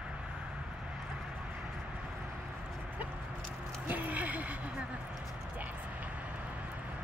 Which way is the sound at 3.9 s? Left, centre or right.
Right.